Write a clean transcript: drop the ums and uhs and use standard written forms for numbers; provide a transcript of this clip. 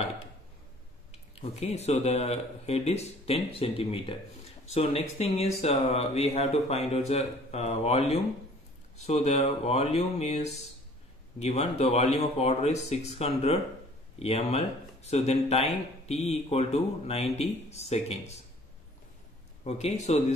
Height. Okay, so the head is 10 centimeter. So next thing is we have to find out the volume. So the volume is given, the volume of water is 600 ml. So then time t equal to 90 seconds. Okay, so this